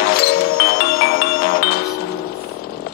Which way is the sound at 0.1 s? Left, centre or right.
Left.